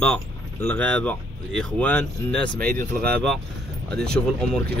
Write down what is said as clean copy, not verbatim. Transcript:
الغابة الاخوان، الناس معيدين في الغابة. غادي نشوفوا الأمور كيف.